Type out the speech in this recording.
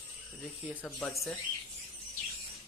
देखिए ये सब बड्स है।